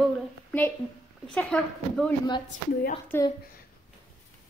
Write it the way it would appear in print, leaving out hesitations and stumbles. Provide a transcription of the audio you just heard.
Bowlen. Nee, ik zeg wel bowlen, maar het is biljarten.